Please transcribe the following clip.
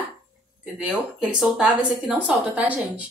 Entendeu? Porque ele soltava, esse aqui não solta, tá, gente?